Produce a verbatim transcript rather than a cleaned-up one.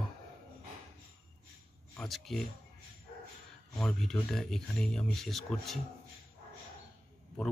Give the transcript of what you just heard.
আজকে আমার ভিডিওটা এখানেই আমি শেষ করছি।